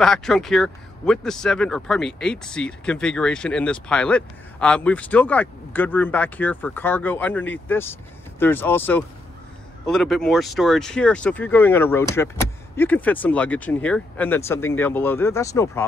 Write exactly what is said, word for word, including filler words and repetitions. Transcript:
Back trunk here with the seven, or pardon me, eight seat configuration in this Pilot. Um, we've still got good room back here for cargo underneath this. There's also a little bit more storage here. So if you're going on a road trip, you can fit some luggage in here and then something down below there. That's no problem.